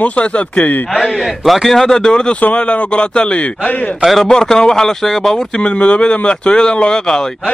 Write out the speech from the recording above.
Muuse is adkeeyey, laakiin hadda dowladda Somaliland oggolaataa la yidhi. Ayraboorkana waxaa la sheegay baabuurtii madmadoobada madaxtooyada in looga qaaday.